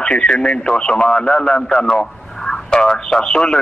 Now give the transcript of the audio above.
Sisiminto so manga lalan tano sa sold.